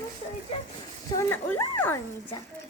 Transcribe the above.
Söyleyeceğim. Sonra oyun mu oynayacağım?